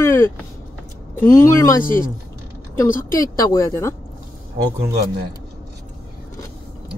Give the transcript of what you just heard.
곡물 맛이 좀 섞여 있다고 해야 되나? 어, 그런 거 같네.